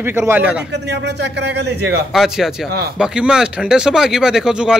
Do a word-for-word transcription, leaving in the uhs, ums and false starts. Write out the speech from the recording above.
भी करवा लेगा। दिक्कत नहीं, अपना चेक कराएगा लीजिएगा। अच्छा अच्छा। हाँ। बाकी मैं ठंडे सुभाव की बात देखो जुगाड़।